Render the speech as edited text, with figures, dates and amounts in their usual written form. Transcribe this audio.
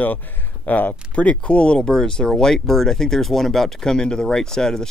So pretty cool little birds. They're a white bird. I think there's one about to come into the right side of the